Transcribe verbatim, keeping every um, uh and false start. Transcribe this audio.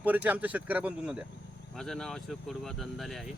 परिचय आमच्या शेतकऱ्या बंधूंना द्या. माझं नाव अशोक कोडबा दंदाले आहे.